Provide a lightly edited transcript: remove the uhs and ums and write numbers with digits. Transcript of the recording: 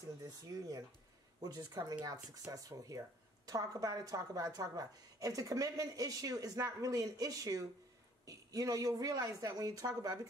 This union, which is coming out successful here. Talk about it, talk about it, talk about it. If the commitment issue is not really an issue, you know, you'll realize that when you talk about it.